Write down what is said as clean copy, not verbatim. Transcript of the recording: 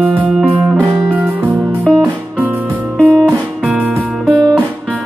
(no speech)